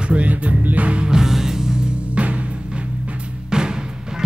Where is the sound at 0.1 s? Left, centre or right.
Right.